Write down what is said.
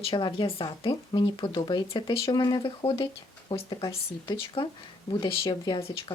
Почала в'язати, мені подобається те, що в мене виходить. Ось така сіточка, буде ще обв'язочка.